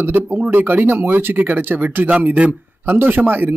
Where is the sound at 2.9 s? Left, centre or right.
Right.